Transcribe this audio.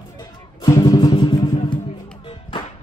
(no speech)